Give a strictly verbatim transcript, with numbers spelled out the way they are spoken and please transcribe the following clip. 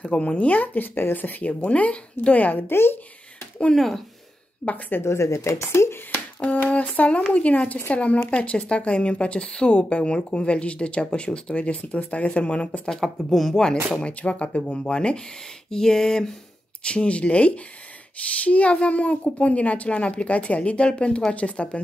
România, deci sper să fie bune. Doi ardei, un box de doze de Pepsi. Uh, salamuri din acestea l-am luat pe acesta, care mie îmi place super mult, cu un veliș de ceapă și usturoi, deci sunt în stare să-l mănânc pe ăsta ca pe bomboane sau mai ceva ca pe bomboane. E cinci lei și aveam un cupon din acela în aplicația Lidl pentru acesta, pentru